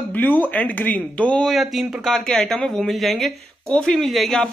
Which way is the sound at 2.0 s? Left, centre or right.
Centre.